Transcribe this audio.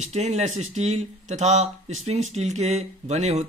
Stainless steel तथा spring steel के बने होते।